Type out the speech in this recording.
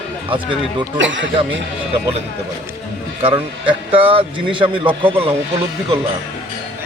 আজকের এই door to ডোর থেকে আমি সেটা বলে দিতে পারি। কারণ একটা জিনিস আমি লক্ষ্য করলাম, উপলব্ধি করলাম।